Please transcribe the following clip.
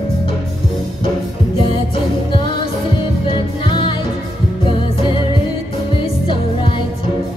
Getting no sleep at night, 'cause the rhythm is so right.